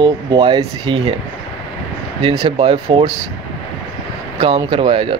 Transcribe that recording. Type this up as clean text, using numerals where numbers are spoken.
Boys ही हैं जिनसे by force काम करवाया जाता।